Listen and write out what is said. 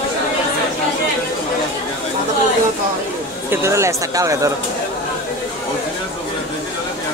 Ke dóre les takka alga dóro.